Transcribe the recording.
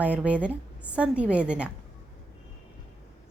വയർവേദന, സന്ധിവേദന.